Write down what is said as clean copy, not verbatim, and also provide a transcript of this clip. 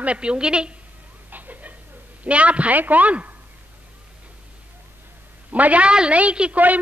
मैं पीऊंगी नहीं। नहीं, आप हैं कौन? मजाल नहीं कि कोई।